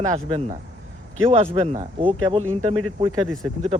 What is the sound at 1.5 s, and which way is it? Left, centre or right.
Speech, right.